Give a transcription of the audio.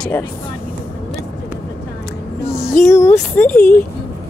You see.